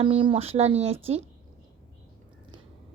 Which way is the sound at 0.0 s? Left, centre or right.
Right.